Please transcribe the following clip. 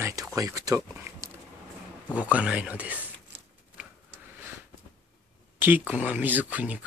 ないとこ行くと動かないのです。キー君は水くんに。